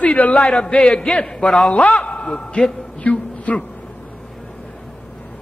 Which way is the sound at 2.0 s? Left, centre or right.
Left.